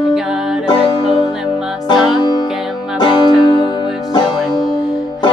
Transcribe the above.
I got a big hole in my sock and my big toe is showing.